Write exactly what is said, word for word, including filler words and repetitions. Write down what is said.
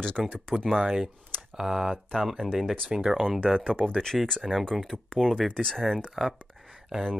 Just going to put my uh, thumb and the index finger on the top of the cheeks, and I'm going to pull with this hand up and